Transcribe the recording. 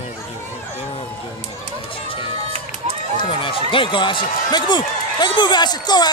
They don't ever give him like an extra chance. Come on, Asher. There you go, Asher. Make a move. Make a move, Asher. Go, Asher.